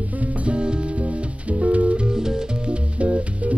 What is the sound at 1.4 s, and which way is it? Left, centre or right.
Music, right.